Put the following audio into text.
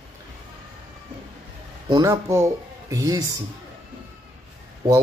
Unapohisi.